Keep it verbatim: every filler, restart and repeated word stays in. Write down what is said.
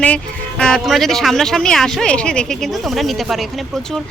তোমরা যদি সামনাসামনি আসো, এসে দেখে কিন্তু তোমরা নিতে পারো। এখানে প্রচুর।